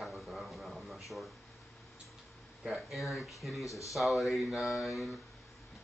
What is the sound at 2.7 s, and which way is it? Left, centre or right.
Speech, centre.